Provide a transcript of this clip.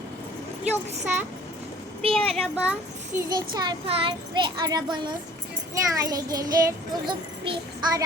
Yoksa bir araba size çarpar ve arabanız ne hale gelir? Bozuk bir araba.